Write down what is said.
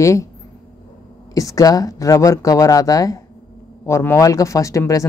ये इसका rubber cover आता है और मोबाइल का फर्स्ट इंप्रेशन।